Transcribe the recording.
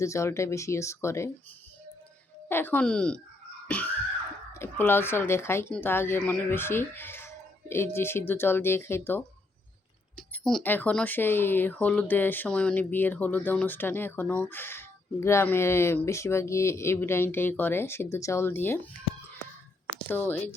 চালটাই বেশি ইউজ করে। এখন পোলাও চাল দেখাই, কিন্তু আগে মানে বেশি এই যে সিদ্ধ চাল দিয়ে খাইতো। এবং এখনও সেই হলুদের সময়, মানে বিয়ের হলুদের অনুষ্ঠানে এখনও গ্রামে বেশিরভাগই এই বিরিয়ানিটাই করে সিদ্ধ চাউল দিয়ে। তো এই।